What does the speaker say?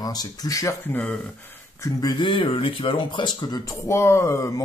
Hein. C'est plus cher qu'une BD, l'équivalent presque de 3